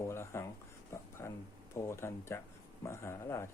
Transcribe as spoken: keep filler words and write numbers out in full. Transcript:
ระหังปะพันโพธัญจะมหาราช